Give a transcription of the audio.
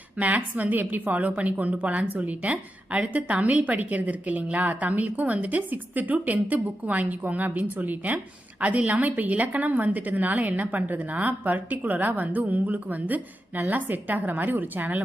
Maths வந்து எப்படி follow பண்ணி கொண்டு போகலான்னு சொல்லிட்டேன். அடுத்து தமிழ் படிக்கிறது இருக்கு இல்லைங்களா, தமிழுக்கும் வந்துட்டு 6th to 10th book வாங்கிக்கோங்க அப்படின்னு சொல்லிட்டேன். அது இல்லாமல் இப்போ இலக்கணம் வந்துட்டதுனால என்ன பண்ணுறதுனா, பர்டிகுலராக வந்து உங்களுக்கு வந்து நல்லா செட் ஆகிற மாதிரி ஒரு சேனலை.